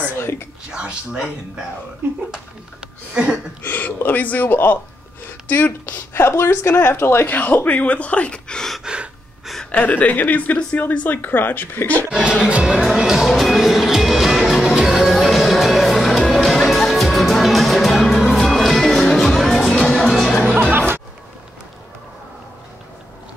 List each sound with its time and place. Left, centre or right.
0.2 s whispering: left
0.7 s speech: centre
2.3 s speech: centre
3.6 s a woman's voice: left; by 8.7 s centre
8.8 s gasp: centre
9.7 s a woman's voice: left
12.1 s speech: centre
12.6 s speech: centre
13.3 s music: centre